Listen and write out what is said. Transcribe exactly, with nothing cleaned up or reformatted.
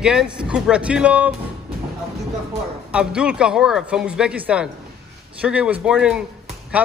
Against Kubratilov Abdul Kahorov from Uzbekistan. Sergey was born in